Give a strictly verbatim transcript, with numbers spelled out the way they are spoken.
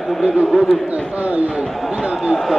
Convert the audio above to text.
Dobrego Głogów S A jest gmina miejska.